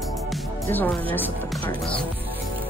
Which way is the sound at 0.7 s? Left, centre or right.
Centre.